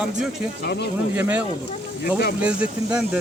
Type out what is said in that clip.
Diyor ki bunun yemeği olur. Tavuk lezzetinden de.